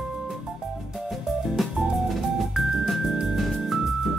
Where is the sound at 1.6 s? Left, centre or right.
Centre.